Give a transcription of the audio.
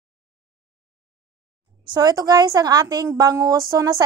So ito guys ang ating bangus. So nasa